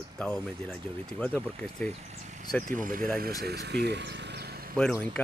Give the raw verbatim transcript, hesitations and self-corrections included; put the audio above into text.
Octavo mes del año veinticuatro, porque este séptimo mes del año se despide. Bueno, en